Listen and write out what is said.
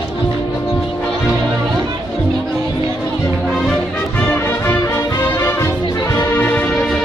(no speech)